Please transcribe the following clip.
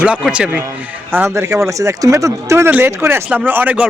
Blog করছি আমি। আলহামদুলিল্লাহ, কেমন আছে? দেখ, তুমি তো লেট করে আসলে, আমরা অনেক গল্প।